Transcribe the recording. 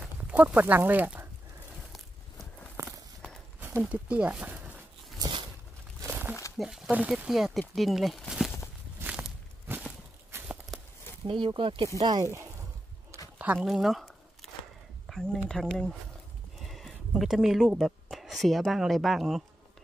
โคตรปวดหลังเลยอะ ต้นเตี้ยๆเนี่ยต้นเตี้ยๆติดดินเลย นี่ยูก็เก็บได้ ถังหนึ่งเนาะ ถังหนึ่งถังหนึ่ง มันก็จะมีลูกแบบเสียบ้างอะไรบ้าง